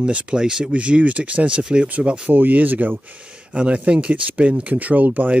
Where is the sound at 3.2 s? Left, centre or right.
Right.